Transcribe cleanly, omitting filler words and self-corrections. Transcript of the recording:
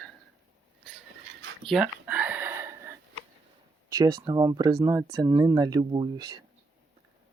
Я, чесно вам признаться, не налюбуюсь.